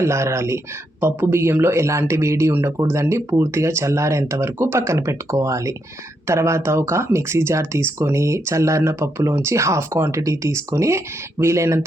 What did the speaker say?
చల్లారాలి. పప్పు బియ్యంలో ఎలాంటి వేడి ఉండకూడదండి. పూర్తిగా చల్లారేంత వరకు పక్కన పెట్టుకోవాలి. తర్వాత ఒక మిక్సీ జార్ తీసుకొని చల్లారిన పప్పులోంచి హాఫ్ క్వాంటిటీ తీసుకొని వీలైనంత.